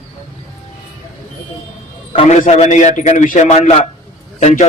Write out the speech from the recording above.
कांबळे साहेबांनी या ठिकाणी विषय मांडला. त्यांच्या.